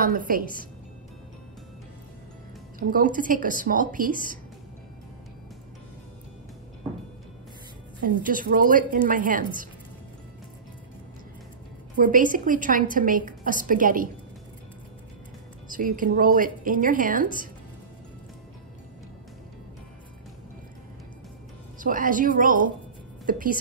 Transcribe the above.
On the face. So I'm going to take a small piece and just roll it in my hands. We're basically trying to make a spaghetti. So you can roll it in your hands. So as you roll, the piece